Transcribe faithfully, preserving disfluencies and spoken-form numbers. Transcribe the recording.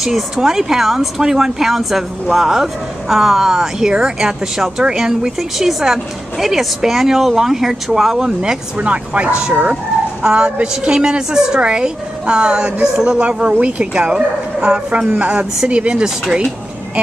She's twenty pounds, twenty-one pounds of love uh, here at the shelter, and we think she's a, maybe a Spaniel, long-haired Chihuahua mix. We're not quite sure. Uh, but she came in as a stray uh, just a little over a week ago uh, from uh, the City of Industry.